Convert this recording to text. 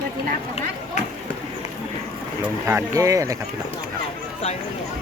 โรงทานเยอะเลยครับพี่น้องครับ